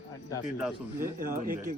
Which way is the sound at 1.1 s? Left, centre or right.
Right.